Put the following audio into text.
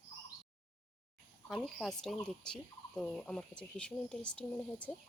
আমি first time দেখছি, তো আমার কাছে ভীষণ ইন্টারেস্টিং মনে হয়েছে।